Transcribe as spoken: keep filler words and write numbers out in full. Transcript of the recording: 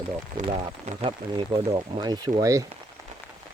ดอกกุหลาบนะครับ อันนี้ก็ดอกไม้สวย